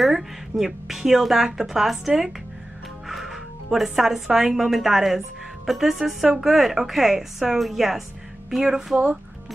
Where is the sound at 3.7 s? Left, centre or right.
Centre.